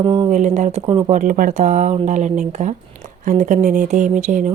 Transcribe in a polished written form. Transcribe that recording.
వెళ్ళిన తర్వాత కొన్ని పోట్లు పడతా ఉండాలండి ఇంకా. అందుకని నేనైతే ఏమీ చేయను.